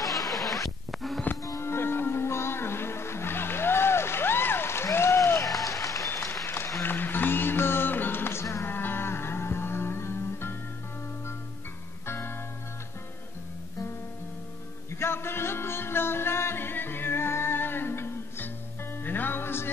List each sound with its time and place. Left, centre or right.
0.1 s a sound: centre
1.6 s music: left
4.9 s applause: left
6.8 s music: left
8.6 s music: left
12.1 s music: left
14.9 s music: left